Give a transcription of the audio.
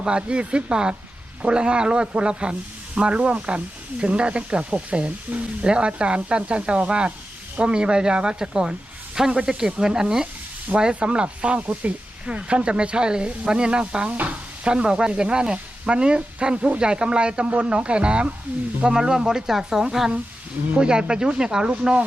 บาท20 บาท คนละ500คนละพันมาร่วมกัน ถึงได้ตั้งเกือบ600,000แล้วอาจารย์ท่านเจ้าอาวาสก็มีไวยาวัจกร ท่านก็จะเก็บเงินอันนี้ ไว้สำหรับสร้างกุฏิท่านจะไม่ใช่เลย วันนี้นั่งฟัง ท่านบอกว่าเห็นว่าเนี่ย วันนี้ท่านผู้ใหญ่กำไรตำบลหนองไข่น้ำก็มาร่วมบริจาค2,000ผู้ใหญ่ประยุทธ์เนี่ยเอาลูกน้อง